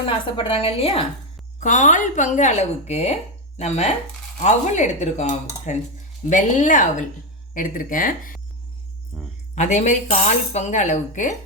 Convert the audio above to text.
ஆசைப்படுறாங்க இல்லையா? கால் பங்கு அளவுக்கு நம்ம அவல் எடுத்திருக்கோம் ஃப்ரெண்ட்ஸ். வெள்ளை அவல் எடுத்திருக்கேன். அதேமாதிரி கால் பங்கு அளவுக்கு.